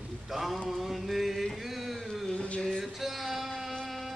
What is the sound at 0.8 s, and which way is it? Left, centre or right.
Mantra, centre.